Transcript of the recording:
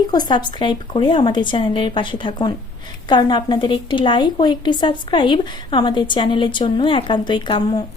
ও subscribe করে আমাদের চ্যানেলের পাশে থাকুন, কারণ আপনাদের একটি লাইক ও একটি সাবস্ক্রাইব আমাদের চ্যানেলের জন্য একান্তই কাম্য।